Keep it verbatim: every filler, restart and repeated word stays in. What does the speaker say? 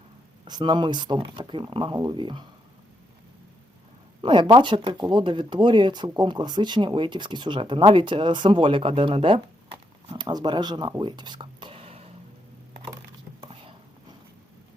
З намистом таким на голові. Ну, як бачите, колода відтворює цілком класичні уейтівські сюжети. Навіть символіка де-не-де збережена уейтівська.